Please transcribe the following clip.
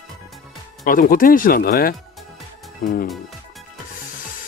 あ、でもこれ天使なんだね。うん。